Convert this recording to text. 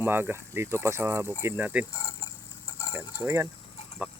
Umaga dito pa sa bukid natin. Yan. So ayan, back.